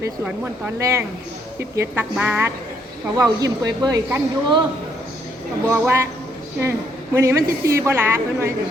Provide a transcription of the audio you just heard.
ไปสวดมนต์ตอนแลง 17 ตักบาตร ก็เว้ายิ้มเปื่อยๆ กันอยู่ ก็บอกว่า มื้อนี้มัน 14 บ่ล่ะ เพิ่นว่าจั่งซี้